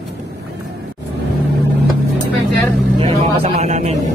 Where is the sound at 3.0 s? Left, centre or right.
Right.